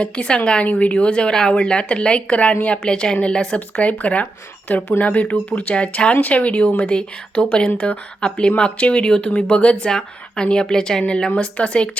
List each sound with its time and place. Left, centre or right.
0.0 s a woman's voice: left